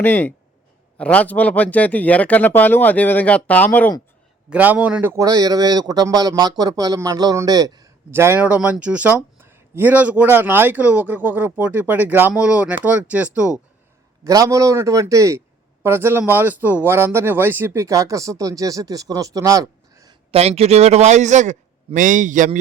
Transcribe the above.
రాచపల్లి పంచాయతీ ఎరకన్నపాలెం, అదేవిధంగా తామరం గ్రామం నుండి కూడా 25 కుటుంబాలు మాకవరపాలెం మండలం నుండి జాయిన్ అవ్వడం మనం చూసాం. ఈరోజు కూడా నాయకులు ఒకరికొకరు పోటీపడి గ్రామంలో నెట్వర్క్ చేస్తూ గ్రామంలో ఉన్నటువంటి ప్రజలను మారుస్తూ వారందరినీ వైసీపీకి ఆకర్షితులను చేసి తీసుకుని వస్తున్నారు. Thank you TV Vizag. Me.